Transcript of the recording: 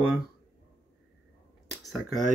Sakai.